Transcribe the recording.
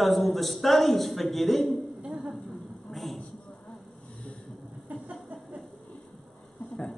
Does all the studies forgetting. Man.